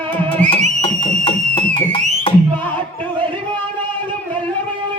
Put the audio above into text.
காட்டு வழி போனாலும் நல்ல.